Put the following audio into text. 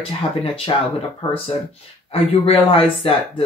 To having a child with a person, you realize that